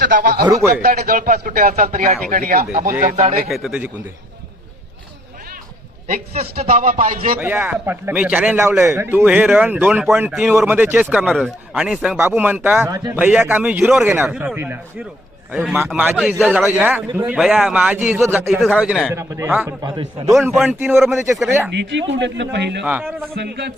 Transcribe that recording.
धावा. अमोल हरू कोय. जमदाडे जवळपास कुठे असाल तर या ठिकाणी या. अमोल जे चांगले जमदाडे. खेळतात ते जिंकून दे. 61 धावा पाहिजे. भैया, मी चॅलेंज लावलंय, तू हे रन 2.3 ओव्हर मध्ये चेस करणारच आणि बाबू म्हणता भैया का मी झिरोवर घेणार. अरे, माझी इज्जत घालवायची ना भैया, माझी इज्जत घालवायची नाही. हा, 2.3 ओव्हर मध्ये चेस कर. निजी कोट्यातलं पहिलं. हा. संघाचं.